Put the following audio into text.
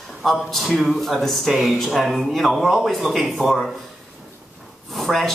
Up to the stage, and you know, we're always looking for fresh.